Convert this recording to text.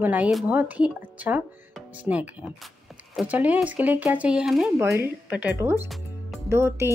बनाइए, बहुत ही अच्छा स्नैक है। तो चलिए, इसके लिए क्या चाहिए हमें, बॉइल्ड पोटैटोज़ 2-3।